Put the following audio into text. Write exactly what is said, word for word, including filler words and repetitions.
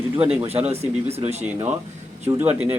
YouTube link ကိုရှာလို့အဆင်ပြေပြီဆိုလို့ရှိရင်တော့ YouTube တင်တဲ့